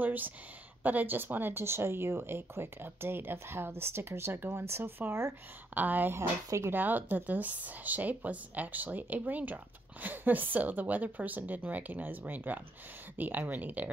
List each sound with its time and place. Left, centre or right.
0.0 s speech: right
6.1 s speech: right
6.7 s speech: right